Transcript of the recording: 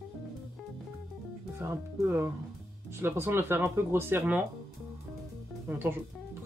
Je vais faire un peu. J'ai l'impression de le faire un peu grossièrement. En même temps, je.